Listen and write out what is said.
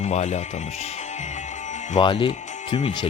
Vali atanır. Vali tüm ilçe.